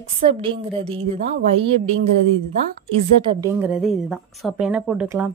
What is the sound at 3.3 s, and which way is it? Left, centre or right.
A woman's voice, centre.